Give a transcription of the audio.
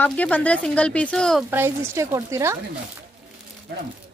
ಶಾಪ್ಗೆ ಬಂದರೆ single piece price ಇಷ್ಟೇ ಕೊಡ್ತೀರಾ? ಬನ್ನಿ ಮೇಡಮ್. ಮೇಡಮ್.